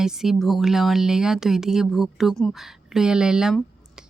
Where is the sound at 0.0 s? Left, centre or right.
Centre.